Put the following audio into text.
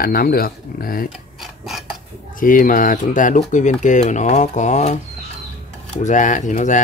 Nắm được. Đấy. Khi mà chúng ta đúc cái viên kê mà nó có phụ gia thì nó ra.